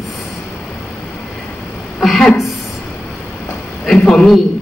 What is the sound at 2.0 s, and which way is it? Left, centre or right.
Speech, centre.